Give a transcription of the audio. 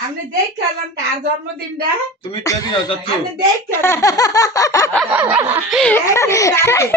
আপনি দেখে যান কার জন্মদিনটা। তুমি কে দিও যাচ্ছ? আপনি দেখে।